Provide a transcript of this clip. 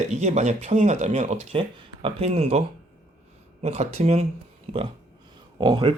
이게 만약 평행하다면 어떻게? 앞에 있는 거 그냥 같으면 뭐야?